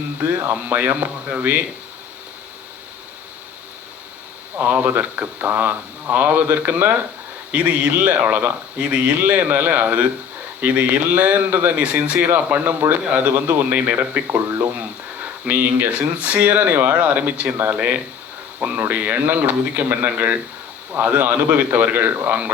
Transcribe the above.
அம்மயமாகவே ஆவதற்குத்தான். ஆவதற்குன்னா இது இல்லை, அவ்வளோதான். இது இல்லைன்னாலே அது, இது இல்லைன்றதை நீ சின்சியராக பண்ணும் பொழுது அது வந்து உன்னை நிரப்பிக்கொள்ளும். நீ இங்கே சின்சியராக நீ வாழ ஆரம்பிச்சினாலே உன்னுடைய எண்ணங்கள், உதிக்கும் எண்ணங்கள், அது அனுபவித்தவர்கள் அவங்க.